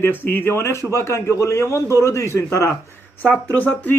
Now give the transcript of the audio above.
দেখছি যে অনেক শুভাকাঙ্ক্ষী অকলে এমন দরদি অইছইন তারা, ছাত্রছাত্রী